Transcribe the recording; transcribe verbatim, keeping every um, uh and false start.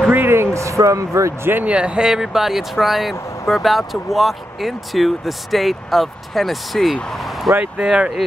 Greetings from Virginia. Hey everybody, it's Ryan. We're about to walk into the state of Tennessee. Right there is